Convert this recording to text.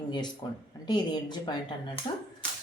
చేసుకోండి. అంటే ఇది ఎడ్జ్ పాయింట్ అన్నట్టు.